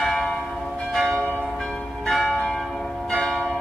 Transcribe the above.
(no speech)